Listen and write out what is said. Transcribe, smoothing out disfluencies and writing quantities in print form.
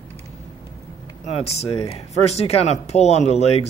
Let's see. First you kind of pull on the legs